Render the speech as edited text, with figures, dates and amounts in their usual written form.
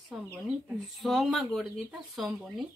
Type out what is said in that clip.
Son bonitas. Son más gorditas, son bonitas.